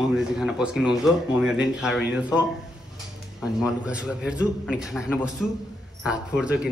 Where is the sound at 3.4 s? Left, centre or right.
Centre.